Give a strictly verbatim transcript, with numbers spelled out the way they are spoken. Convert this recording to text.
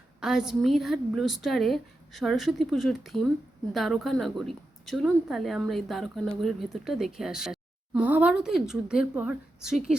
আজ মিরহাট ব্লু স্টারে সরস্বতী পুজোর থিম দ্বারকা নগরী। চলুন তাহলে আমরা এই দ্বারকা নগরীর ভেতরটা দেখে আসি। মহাভারতের যুদ্ধের পর শ্রীকৃষ্ণ।